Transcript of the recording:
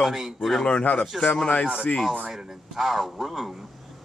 I mean, we're going to learn how to feminize seeds. Pollinate an entire room.